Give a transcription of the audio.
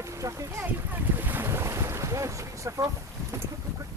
Jacket? Yeah, you can. Yeah, just get yourself off. Quick, quick, quick.